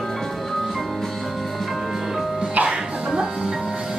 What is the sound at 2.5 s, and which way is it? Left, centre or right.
Music, right.